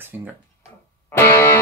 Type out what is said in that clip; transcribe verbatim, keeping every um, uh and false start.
Finger.